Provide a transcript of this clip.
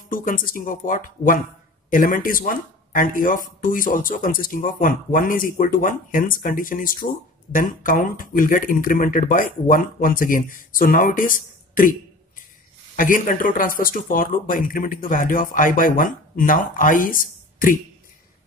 2 consisting of what? 1. Element is 1 and A of 2 is also consisting of 1. 1 is equal to 1, hence condition is true. Then count will get incremented by 1 once again. So now it is 3. Again control transfers to for loop by incrementing the value of I by 1. Now I is 3.